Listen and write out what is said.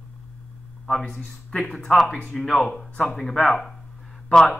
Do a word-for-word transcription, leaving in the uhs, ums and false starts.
Obviously, stick to topics you know something about. But